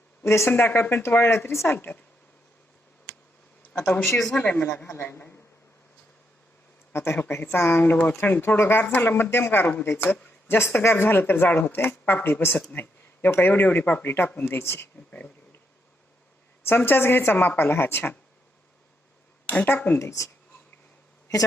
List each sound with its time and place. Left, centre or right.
0.2 s speech: left
0.5 s speech: left
0.8 s speech: left
1.6 s speech: left
3.7 s speech: centre
4.4 s speech: left
4.9 s speech: left
6.9 s speech: left
14.5 s speech: left
16.6 s speech: left
17.3 s speech: left
19.6 s speech: left
20.0 s speech: left